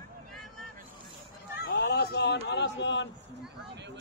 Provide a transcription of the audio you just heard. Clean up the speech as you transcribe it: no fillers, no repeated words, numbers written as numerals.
Alas vaan, alas vaan.